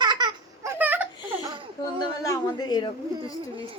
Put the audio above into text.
সন্ধ্যাবেলা আমাদের এরকমই দুষ্টু।